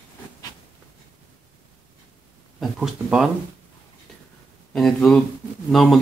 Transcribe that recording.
And push the button, and it will normally